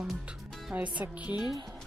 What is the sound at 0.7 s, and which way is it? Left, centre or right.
Music, centre.